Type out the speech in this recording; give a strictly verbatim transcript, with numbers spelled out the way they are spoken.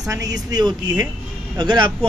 आसानी इसलिए होती है, अगर आपको।